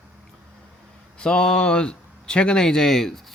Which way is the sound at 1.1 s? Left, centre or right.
Centre.